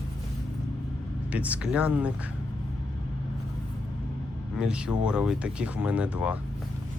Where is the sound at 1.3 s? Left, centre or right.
Centre.